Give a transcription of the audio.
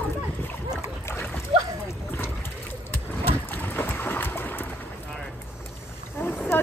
That was